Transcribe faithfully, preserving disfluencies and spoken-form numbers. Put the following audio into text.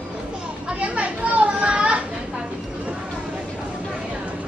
啊，两百够了吗？